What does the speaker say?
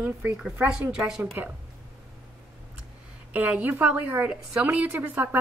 Freak Refreshing Dry Shampoo. And you've probably heard so many YouTubers talk about